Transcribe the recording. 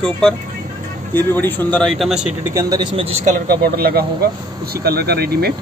के ऊपर ये भी बड़ी सुंदर आइटम है शेडेड के अंदर। इसमें जिस कलर का बॉर्डर लगा होगा उसी कलर का रेडीमेड।